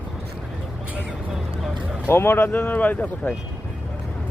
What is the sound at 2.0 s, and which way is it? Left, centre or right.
Speech, left.